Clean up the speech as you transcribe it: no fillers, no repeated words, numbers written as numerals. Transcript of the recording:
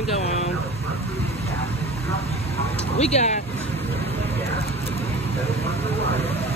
Go on. We got.